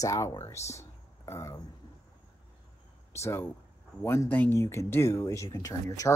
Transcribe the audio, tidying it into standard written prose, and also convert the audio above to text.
Hours. So one thing you can do is you can turn your charger.